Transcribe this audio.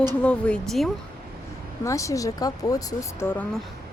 Угловий дім, наші ЖК по цю сторону.